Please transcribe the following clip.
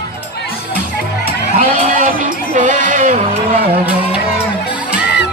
I love you forever.